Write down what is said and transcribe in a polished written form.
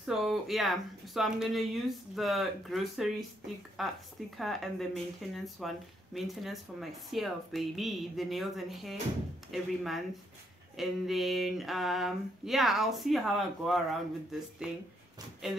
So yeah, so I'm gonna use the grocery sticker and the maintenance one. Maintenance for myself, baby, the nails and hair every month. And then yeah, I'll see how I go around with this thing. And